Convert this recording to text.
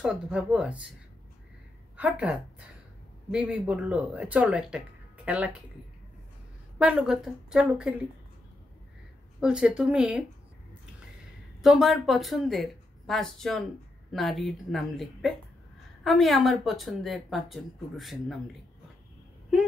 সদ্ভাবও আছে। হঠাৎ বিবি বলল, চলো একটা খেলা খেলি। ভালো কথা, চলো খেলি। বলছে, তুমি তোমার পছন্দের 5 জন নারীর নাম লিখবে, আমি আমার পছন্দের 5 জন পুরুষের নাম লিখব।